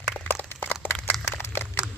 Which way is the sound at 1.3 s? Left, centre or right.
Left.